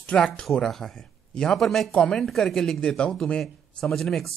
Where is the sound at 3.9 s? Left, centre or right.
Centre.